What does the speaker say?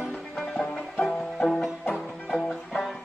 (no speech)